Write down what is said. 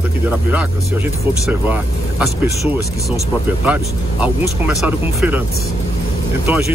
Aqui de Arapiraca, se a gente for observar as pessoas que são os proprietários, alguns começaram como feirantes. Então a gente